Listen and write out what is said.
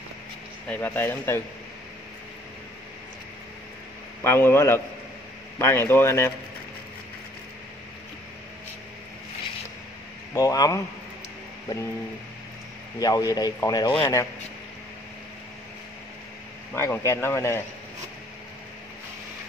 Đây 3T84, 30 mã lực, 3.000 tua anh em. Bô ấm, bình dầu gì đây còn đầy đủ nha anh em. Máy còn ken lắm anh em.